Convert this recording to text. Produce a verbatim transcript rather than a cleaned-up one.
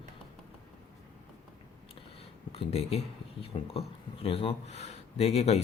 그 네 개? 이건가? 그래서 네 개가.